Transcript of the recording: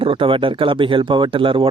Rotavator, கலப்பைகள், power tiller.